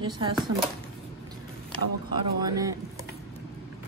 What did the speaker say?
Just has some avocado on it.